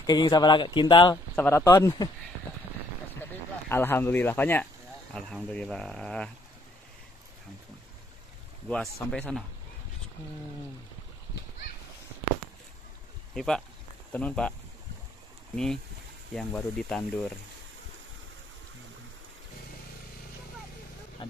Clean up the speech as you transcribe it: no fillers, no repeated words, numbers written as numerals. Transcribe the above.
Kenging sabaraha kintal, sabaraha ton. Alhamdulillah banyak. Alhamdulillah. Luas sampai sana. Ini Pak, tenun Pak. Ini yang baru ditandur.